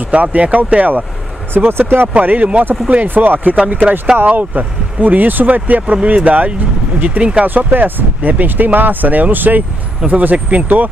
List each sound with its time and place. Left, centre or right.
0.1 s speech: right
1.5 s speech: right
2.1 s speech: right
7.4 s speech: right